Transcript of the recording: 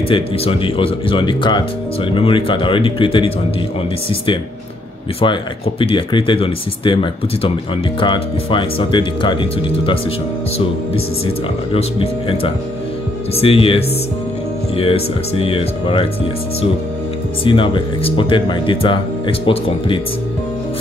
It's on the card, it's on the memory card. I already created it on the system. Before I copied it, I created it on the system, I put it on the card before I inserted the card into the total station. So this is it, and I just click enter. To say yes, yes, I say yes, overwrite, yes. So see now, I exported my data, export complete.